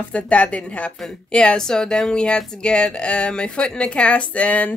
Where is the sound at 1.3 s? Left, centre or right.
Left.